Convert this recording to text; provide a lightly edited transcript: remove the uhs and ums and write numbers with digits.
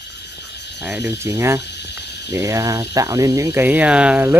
Đấy, đường chỉ ngang để tạo nên những cái lớp.